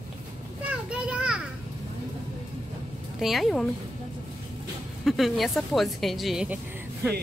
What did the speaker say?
Tem a Yumi. E essa pose aí de...